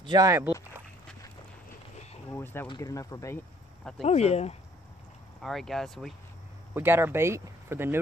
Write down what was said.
Giant blue. Oh, is that one good enough for bait? I think so. Yeah. All right, guys, we got our bait for the noodle.